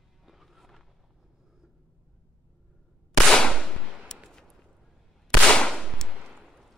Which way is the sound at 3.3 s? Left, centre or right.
Centre.